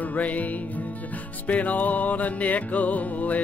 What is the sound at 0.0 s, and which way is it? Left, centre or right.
Music, left.